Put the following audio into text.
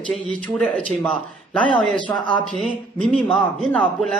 အချိန်ရေချိုးတဲ့အချိန်မှာလရောင်ရဲ့စွမ်းအားဖြင့်မိမိမှာမျက်နှာပွင့်လန်း။